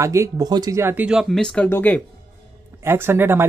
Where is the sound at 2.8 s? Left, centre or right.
Right.